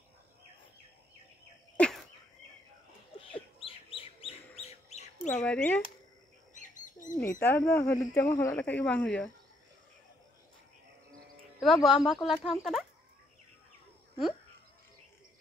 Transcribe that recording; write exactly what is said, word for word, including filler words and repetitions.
ᱵᱟᱵᱟ ᱨᱮ, ᱱᱮᱛᱟᱨ ᱫᱚ ᱦᱚᱞᱩᱫ ᱡᱟᱢᱟ ᱦᱚᱨᱚᱜ ᱞᱮᱠᱷᱟᱡ ᱜᱮ ᱵᱟᱝ ᱦᱩᱭᱩᱜᱼᱟ᱾ ᱮ ᱵᱟᱵᱩ, ᱟᱢ ᱵᱟᱠᱚ ᱞᱟᱴᱷᱟᱢ ᱠᱟᱱᱟ? ᱦᱩᱸ?